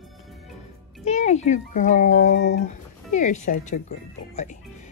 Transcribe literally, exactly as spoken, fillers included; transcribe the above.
There you go. You're such a good boy.